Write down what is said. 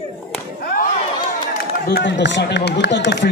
দুর্দান্ত শট এবং দুর্দান্ত।